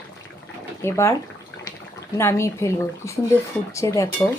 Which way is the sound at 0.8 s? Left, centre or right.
Centre.